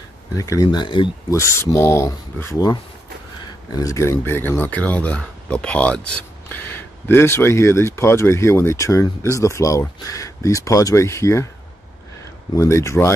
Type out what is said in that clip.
Mira qué linda. It was small before and it's getting big. And look at all the pods. This right here, these pods right here, when they turn, this is the flower. These pods right here, when they dry,